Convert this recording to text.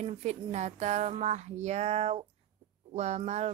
Fitnatal mahya wamal.